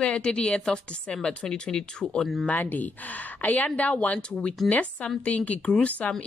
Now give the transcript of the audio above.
The 30th of December 2022 on Monday. Ayanda want to witness something gruesome.